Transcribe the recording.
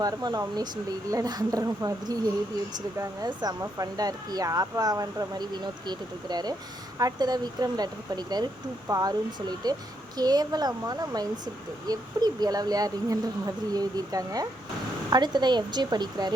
வர்மா நாமினேஷனில் இல்லைடான்ற மாதிரி எழுதி வச்சுருக்காங்க. செம்ம ஃபண்டாக இருக்குது. யாரா அவன்ற மாதிரி வினோத் கேட்டுட்ருக்கிறாரு. அடுத்ததாக விக்ரம் லெட்டர் படிக்கிறாரு. டு பாருன்னு சொல்லிட்டு கேவலமான மைண்ட் செட்டு, எப்படி இப்படியெல்லாம் விளையாடுறீங்கன்ற மாதிரி எழுதியிருக்காங்க. அடுத்ததாக எஃப்ஜே படிக்கிறாரு.